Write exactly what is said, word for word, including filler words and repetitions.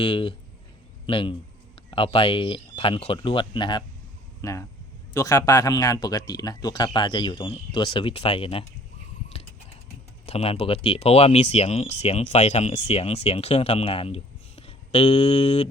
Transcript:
คือ หนึ่ง เอาไปพันขดลวดนะครับ นะตัว capa ทำงานปกตินะ ตัว capa จะอยู่ตรงนี้ตัวสวิตช์ไฟนะ ทำงานปกติ เพราะว่ามีเสียงเสียงไฟทำเสียงเสียงเครื่องทำงานอยู่ ตืด